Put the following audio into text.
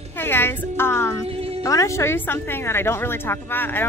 Hey guys, I want to show you something that I don't really talk about.